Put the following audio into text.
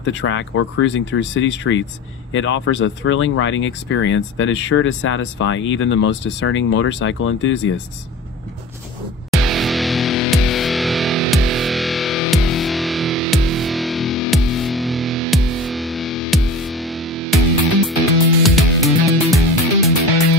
The track or cruising through city streets, it offers a thrilling riding experience that is sure to satisfy even the most discerning motorcycle enthusiasts.